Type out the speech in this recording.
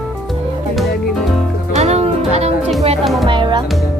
Anong sekreto mo, Myra?